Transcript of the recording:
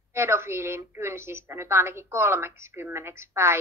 Pedofiilin kynsistä nyt ainakin 30 päiväksi.